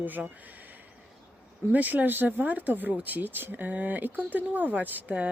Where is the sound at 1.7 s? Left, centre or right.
Right.